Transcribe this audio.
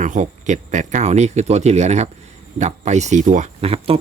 6 7 8 9 นี่คือตัวที่เหลือนะครับ ดับไป 4 ตัวนะครับต่อ